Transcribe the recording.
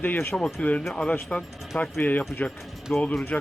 Yaşam akülerini araçtan takviye yapacak, dolduracak.